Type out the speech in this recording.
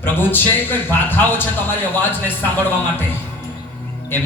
પ્રભુ, જે કોઈ બાધાઓ છે તમારી અવાજને સાંભળવા માટે, એ.